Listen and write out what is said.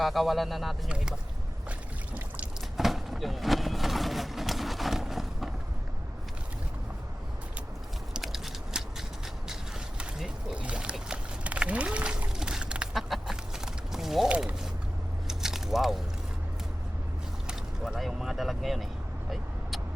Kakawalan na natin yung iba. Yung eh, oh, iyak. Wow. Wow. Wala yung mga dalag ngayon eh. Ay.